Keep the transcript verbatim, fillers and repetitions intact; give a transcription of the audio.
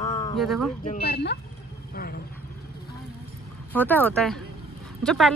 ये देखो ऊपर ना होता है होता है जो पहले।